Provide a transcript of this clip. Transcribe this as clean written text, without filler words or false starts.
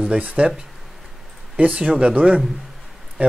Da Steppe. Esse jogador é